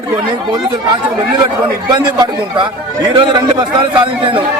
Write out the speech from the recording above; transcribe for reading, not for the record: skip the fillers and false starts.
పోలీసులు కానిస్టేబుల్ వెళ్ళి పెట్టుకొని ఇబ్బంది పడుకుంటా ఈ రోజు 2 బస్తాలు సాధించాను.